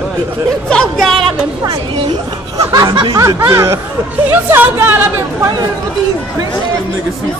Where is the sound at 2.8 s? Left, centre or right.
Right.